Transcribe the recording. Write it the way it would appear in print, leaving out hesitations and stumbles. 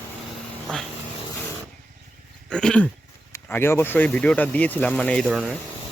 আগে অবশ্য এই ভিডিওটা দিয়েছিলাম, মানে এই ধরনের।